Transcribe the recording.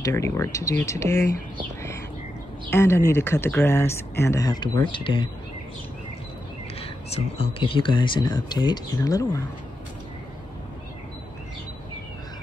Dirty work to do today. And I need to cut the grass, and I have to work today. So I'll give you guys an update in a little while.